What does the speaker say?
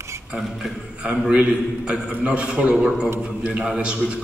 I'm not follower of Biennales with